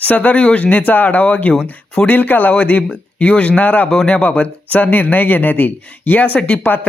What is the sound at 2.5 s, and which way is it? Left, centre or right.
Speech, left.